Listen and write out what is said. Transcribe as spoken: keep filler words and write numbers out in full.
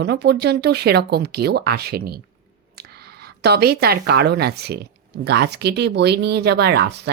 এখনও পর্যন্ত সেরকম কেউ আসেনি। তবে তার কারণ আছে। গাছ কেটে বয়ে নিয়ে যাওয়া রাস্তা।